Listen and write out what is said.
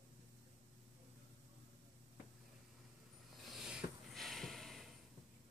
(no speech)